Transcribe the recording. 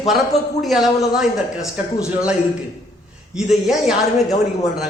பரப்பக்கூடிய அளவில் தான் இந்த கக்கூசுகள்லாம் இருக்குது. இதை ஏன் யாருமே கவனிக்க மாட்டாங்க?